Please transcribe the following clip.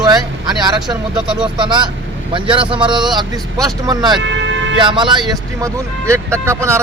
आहे आणि आरक्षण मुद्दा चालू असताना बंजारा समाजाचं अगदी स्पष्ट म्हणणं आहे की आम्हाला STमधून 1% पण.